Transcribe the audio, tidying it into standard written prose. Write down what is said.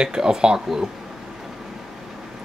Of hot glue.